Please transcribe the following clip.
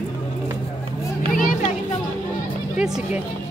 དེ་ཅིག་གི།